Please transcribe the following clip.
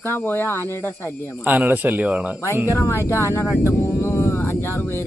പോയ ആനയുടെ ശല്യമാണ്. ആനയുടെ ശല്യമാണ്. ഭയങ്കരമായിട്ട് ആന 2, 3, 5, 6 പേര്.